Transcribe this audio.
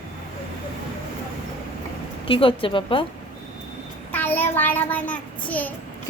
কি করছে পাপা? তালে বাড়া বানাচ্ছে।